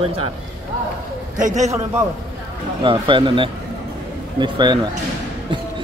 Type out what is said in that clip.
វិញស្អាតថេថេថតបង បាទ fan នេះនេះ fan បាទ។